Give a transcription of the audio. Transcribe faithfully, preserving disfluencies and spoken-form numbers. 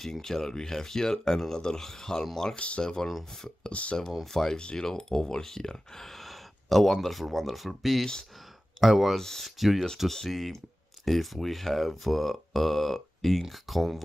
Karat we have here, and another hallmark seven seven five zero over here. A wonderful, wonderful piece. I was curious to see if we have uh, uh, ink conversion.